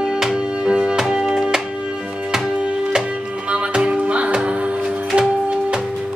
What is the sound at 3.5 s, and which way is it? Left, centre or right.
Music, right.